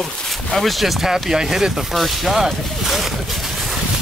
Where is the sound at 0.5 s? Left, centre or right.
Centre.